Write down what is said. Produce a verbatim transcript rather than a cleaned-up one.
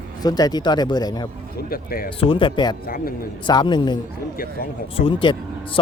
สนใจติดต่อได้เบอร์ไหนนะครับ ศูนย์แปดแปด ศูนย์ แปด แปด สามหนึ่งหนึ่ง สาม หนึ่ง หนึ่ง ศูนย์เจ็ดสองหก ศูนย์ เจ็ด